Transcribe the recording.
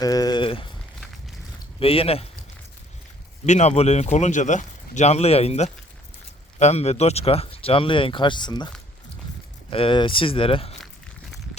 Ve yine 1000 abonelik olunca da canlı yayında ben ve Doçka canlı yayın karşısında sizlere.